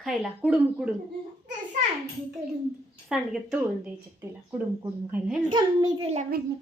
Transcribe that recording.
खायला कुडूम कुडूम. सांडगे तळून द्यायचे तिला कुडूम कुडूम खायला, है ना? मी तुला.